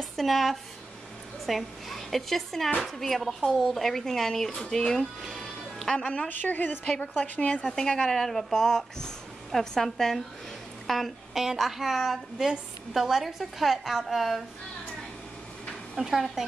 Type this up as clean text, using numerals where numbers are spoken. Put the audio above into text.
Just enough, see, it's just enough to be able to hold everything I need it to do. I'm not sure who this paper collection is. I think I got it out of a box of something. And I have this, the letters are cut out of, I'm trying to think.